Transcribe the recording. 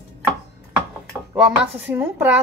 Eu amasso assim num prato.